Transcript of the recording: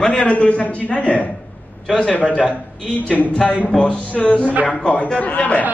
Ini ada tulisan Cinanya ya? Coba saya baca. I Cheng Tai Po Se Liang Ko. Itu artinya apa ya?